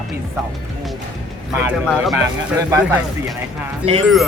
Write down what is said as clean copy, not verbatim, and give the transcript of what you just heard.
ปิด2 ทุ่ม มาเลยมาด้วยฟ้าใสสีอะไรคะ สีเหลือง